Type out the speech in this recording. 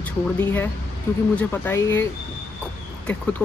छोड़ दी है, क्योंकि मुझे पता है ये खुद को।